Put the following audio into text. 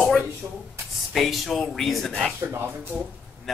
Spatial reasoning. Astronomical?